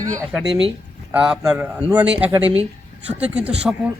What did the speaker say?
Academy, আপনার নুরানি academy সত্যি কিন্তু সফল।